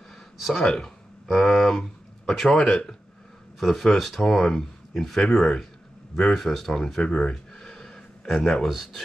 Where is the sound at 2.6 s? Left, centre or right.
Left.